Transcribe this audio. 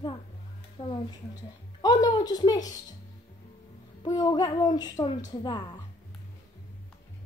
That. Get launched onto. Oh no, I just missed. But you'll get launched onto there.